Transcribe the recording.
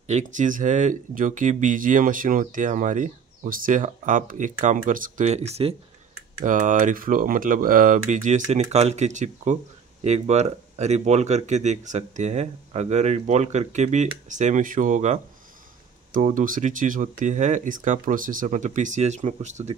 एक चीज़ है जो कि BGA machine होती है हमारी, उससे आप एक काम कर सकते हो, इसे रिफ्लो मतलब BGA से निकाल के चिप को एक बार रिबॉल करके देख सकते हैं। अगर रिबॉल करके भी सेम इशू होगा तो दूसरी चीज़ होती है इसका प्रोसेसर, मतलब PCH में कुछ तो।